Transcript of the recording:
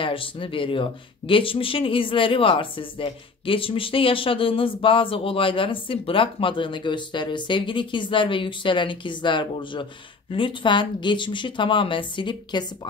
Enerjisini veriyor. Geçmişin izleri var sizde. Geçmişte yaşadığınız bazı olayların sizi bırakmadığını gösteriyor. Sevgili ikizler ve yükselen ikizler burcu. Lütfen geçmişi tamamen silip kesip